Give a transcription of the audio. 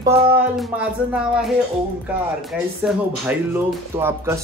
People, माझं नाव आहे ओंकार. कैसे हो भाई लोग? तो आपका.